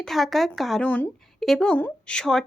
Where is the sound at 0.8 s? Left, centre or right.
Left.